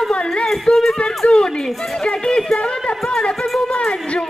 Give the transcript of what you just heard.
Lestu mi perduni, ca chista è a vota bona pi mu mangiu!